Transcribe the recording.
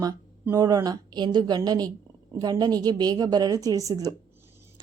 ನೋಡೋಣ ಎಂದು ಗಂಡನಿಗೆ ಬೇಗ ಬರಲು ತಿಳಿಸಿದ್ಳು.